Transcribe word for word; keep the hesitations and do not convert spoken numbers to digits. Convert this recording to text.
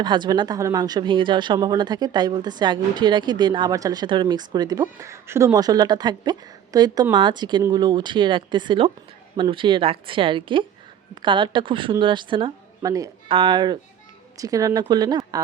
ভাজবে না, তাহলে মাংস ভেঙে যাওয়ার সম্ভাবনা থাকে। তাই বলতেছে আগে উঠিয়ে রাখি, দেন আবার চালের সাথে ওরা মিক্স করে দিব, শুধু মশলাটা থাকবে। তো এই তো মা চিকেনগুলো উঠিয়ে রাখতেছিল, মানে উঠিয়ে রাখছে আর কি। কালারটা খুব সুন্দর আসছে না মানে, আর চিকেন রান্না করলে না।